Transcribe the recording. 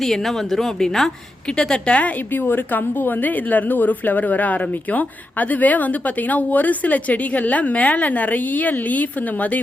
என்ன வந்துடும் அப்படின்னா கிட்டத்தட்ட இப்படி ஒரு கம்பு வந்து இதுலேருந்து ஒரு ஃப்ளவர் வர ஆரம்பிக்கும். அதுவே வந்து பார்த்திங்கன்னா ஒரு சில செடிகளில் மேலே நிறைய லீஃப் இந்த மாதிரி.